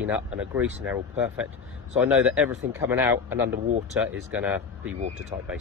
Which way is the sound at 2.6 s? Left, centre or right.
Right.